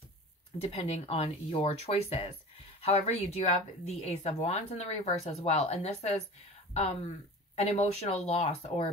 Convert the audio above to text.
depending on your choices. However, you do have the Ace of Wands in the reverse as well. And this is an emotional loss or